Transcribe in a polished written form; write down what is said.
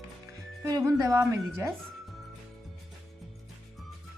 Böyle bunu devam edeceğiz.